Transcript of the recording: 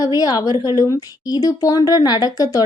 அவர்களும் இது போன்ற நடக்க.